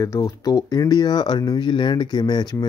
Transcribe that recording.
दोस्तों, इंडिया और न्यूजीलैंड के मैच में।